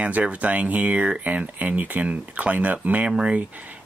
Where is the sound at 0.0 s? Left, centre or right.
Right.